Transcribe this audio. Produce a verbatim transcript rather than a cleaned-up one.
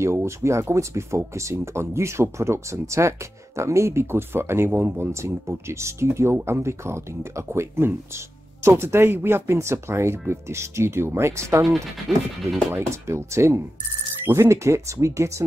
Videos, we are going to be focusing on useful products and tech that may be good for anyone wanting budget studio and recording equipment. So today we have been supplied with this studio mic stand with ring light built in. Within the kit we get an